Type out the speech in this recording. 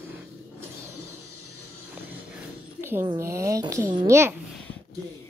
Quem é? Quem é?